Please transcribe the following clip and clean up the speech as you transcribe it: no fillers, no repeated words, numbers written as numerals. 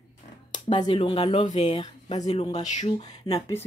Bazelonga lover, bazelonga chou, napesi.